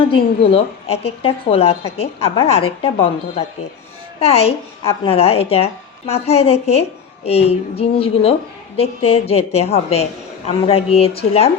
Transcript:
দিনগুলো এক একটা খোলা থাকে, আবার আরেকটা বন্ধ থাকে। তাই আপনারা এটা মাথায় রেখে এই জিনিসগুলো দেখতে যেতে হবে। আমরা গিয়েছিলাম।